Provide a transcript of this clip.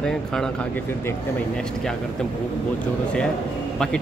खाना खा के फिर देखते हैं भाई नेक्स्ट क्या करते हैं। भूख बहुत ज़ोरों से है। बाकी।